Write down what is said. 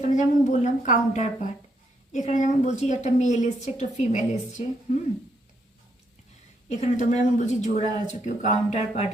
এখানে যেমন বললাম কাউন্টার পার্ট, এখানে যেমন বলছি একটা মেল এসছে, একটা ফিমেল এসছে। এখানে তোমরা যেমন বলছি জোড়া আছো, কেউ কাউন্টার পার্ট।